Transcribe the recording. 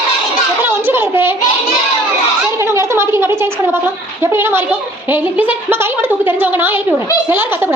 எத்தனை ஒன்றுகள் இருக்கு? சரி கண்ணு, உங்க இடத்த மாத்திக்கிங்க. அப்படியே சேஞ்ச் பண்ணுங்க பார்க்கலாம். எப்படி வேணா மாறிக்கும். ஏய் லிசன், அம்மா கை மட்டும் தூக்கு தெரிஞ்சவங்க, நான் எழுப்பி விடுறேன். எல்லாரும் கத்தக்கூடாது.